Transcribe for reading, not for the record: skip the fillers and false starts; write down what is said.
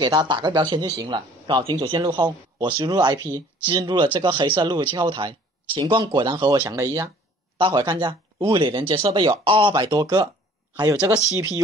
给它打个标签就行了。搞清楚线路后，我输入 IP 进入了这个黑色路由器后台，情况果然和我想的一样。大伙看一下，物理连接设备有200多个，还有这个 CPU。